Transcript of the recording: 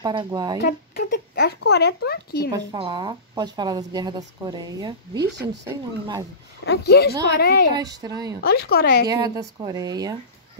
Paraguai. Cadê? As Coreias estão aqui, Você pode falar das guerras das Coreias. Vixe, não sei não mais. Aqui as Coreias. Aqui tá estranho. Olha as Coreias. Guerra das Coreias.